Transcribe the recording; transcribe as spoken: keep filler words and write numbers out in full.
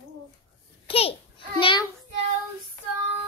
Okay, now. So sorry.